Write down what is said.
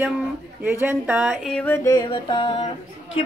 यजन्ता इव देवता।